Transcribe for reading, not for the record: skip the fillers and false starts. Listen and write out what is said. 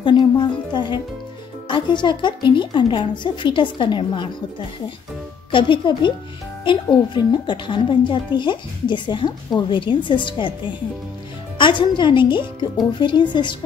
का निर्माण होता है। आगे जाकर इन्हीं अंडाणु से फीटस का निर्माण होता है। कभी कभी इन ओवरी में गठान बन जाती है, जिसे हम ओवेरियन सिस्ट कहते हैं। आज हम जानेंगे कि ओवेरियन सिस्ट का